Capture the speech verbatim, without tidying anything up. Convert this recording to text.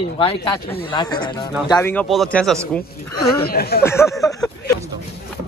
Why are you catching me laughing right now? No. Dabbing up all the tests at school.